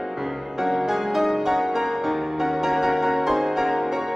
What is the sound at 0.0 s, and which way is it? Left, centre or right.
Music, centre.